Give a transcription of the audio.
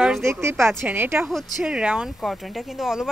দেখতেই পাচ্ছেন এটা হচ্ছে রেয়ন কটন, এটা কিন্তু অল ওভার।